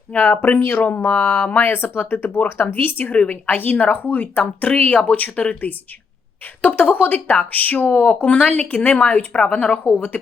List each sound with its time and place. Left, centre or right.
0.1 s speech: left
1.6 s speech: left
3.1 s speech: left